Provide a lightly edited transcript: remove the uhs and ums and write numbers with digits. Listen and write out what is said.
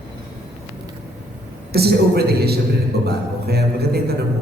Kasi over the years, syempre nagbabago. Kaya maganda yung tanong mo.